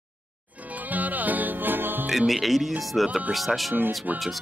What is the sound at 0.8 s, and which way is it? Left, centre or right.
Music, right.